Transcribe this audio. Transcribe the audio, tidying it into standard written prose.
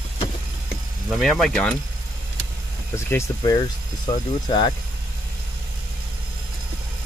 Let me have my gun, just in case the bears decide to attack.